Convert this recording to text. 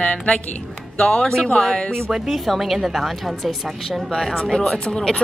Nike. All our supplies. We would be filming in the Valentine's Day section, but it's a little